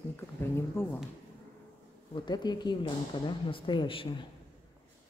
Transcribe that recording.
Никогда не была. Вот это я киевлянка, да? Настоящая.